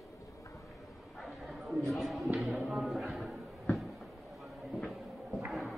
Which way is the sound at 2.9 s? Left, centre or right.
Centre.